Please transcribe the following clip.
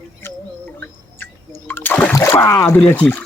পা ধরিয়াছি।